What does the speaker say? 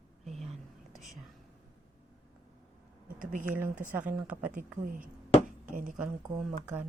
Ayan, ito siya. Ito bigay lang to sa akin ng kapatid ko eh. Kaya hindi ko alam kung magkano.